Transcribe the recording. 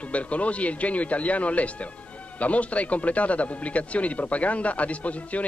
Tubercolosi e il genio italiano all'estero. La mostra è completata da pubblicazioni di propaganda a disposizione.